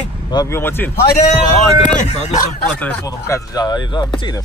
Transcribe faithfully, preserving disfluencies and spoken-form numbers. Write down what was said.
Eu mă țin. Haide! Hai că s-a dus în pulă telefonul, mâncați deja, da, ține.